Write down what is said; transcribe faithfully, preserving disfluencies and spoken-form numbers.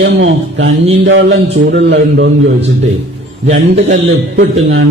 കഞ്ഞിന്റെ വെള്ളം ചൂടുള്ളതുണ്ടോന്ന് ചോദിച്ചിട്ട് രണ്ട് കല്ല് ഉപ്പിട്ടുങ്ങാണ്ട്.